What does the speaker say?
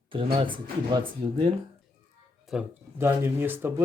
13 і 21. Так, дані вніс таблицю.